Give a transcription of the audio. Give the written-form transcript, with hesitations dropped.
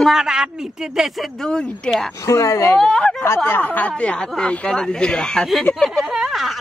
আর নিতে দেশে দুইটা। হাতে হাতে হাতে এখানে দিছিল হাতে।